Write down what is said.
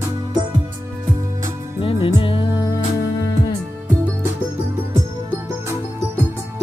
Na, na, na.